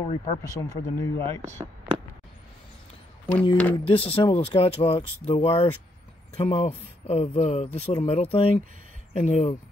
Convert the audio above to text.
Repurpose them for the new lights. When you disassemble the Scotchloks, the wires come off of this little metal thing, and the